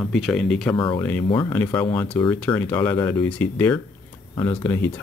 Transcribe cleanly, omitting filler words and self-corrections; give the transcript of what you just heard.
picture in the camera roll anymore. And if I want to return it, all I gotta do is hit there. I'm just gonna hit.